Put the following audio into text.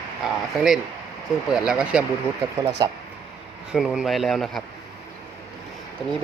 เครื่องเล่น ซึ่งเปิดแล้วก็เชื่อมบลูทูธกับโทรศัพท์ เครื่องนู้นไว้แล้วนะครับ ตัวนี้